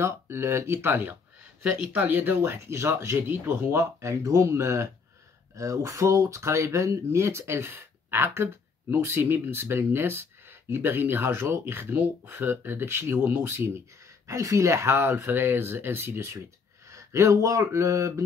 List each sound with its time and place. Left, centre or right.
0.0 s speech: right